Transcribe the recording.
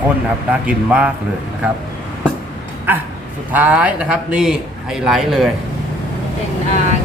ข้นนะครับน่ากินมากเลยนะครับ อ่ะสุดท้ายนะครับนี่ไฮไลท์เลย เป็น